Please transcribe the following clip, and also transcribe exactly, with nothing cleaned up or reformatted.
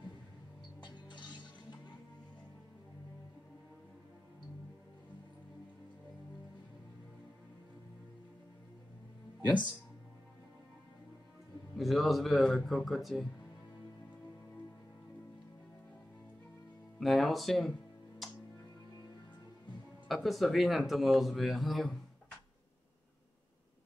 Yes? Už rozbiehajú kokoti. Ne, ja musím... Ako sa vyhnem tomu rozbiehaniu?